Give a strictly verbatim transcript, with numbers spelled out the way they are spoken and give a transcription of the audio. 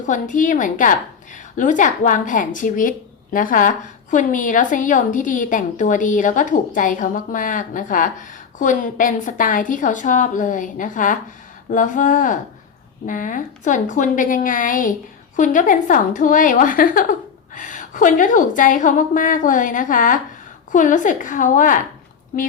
คนที่เหมือนกับรู้จักวางแผนชีวิตนะคะคุณมีรสนิยมที่ดีแต่งตัวดีแล้วก็ถูกใจเขามากๆนะคะ คุณเป็นสไตล์ที่เขาชอบเลยนะคะ lover นะ ส่วนคุณเป็นยังไง คุณก็เป็นสองถ้วยว้าว คุณก็ถูกใจเขามากๆเลยนะคะ คุณรู้สึกเขาอะมี